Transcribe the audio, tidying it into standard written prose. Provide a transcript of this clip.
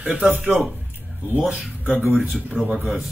Это все ложь, как говорится, провокация.